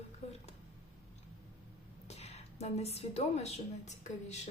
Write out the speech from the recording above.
Карта. На несвідоме, що найцікавіше.